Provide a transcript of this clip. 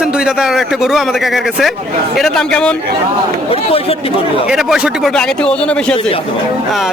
দুই দাঁতার একটা গরু আমাদের কাকার কাছে। এটার দাম কেমন? 65 পড়বে। এটা 65 পড়বে, আগে থেকে ওজনও বেশি আছে।